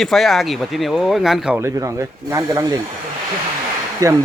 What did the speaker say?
ไฟอาร์คอีกบัดทีนี้ โอ้ย งานเข้าเลยพี่น้องเอ้ย งานกำลังเร่ง เตรียม